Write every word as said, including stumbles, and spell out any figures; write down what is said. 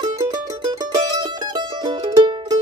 (no speech)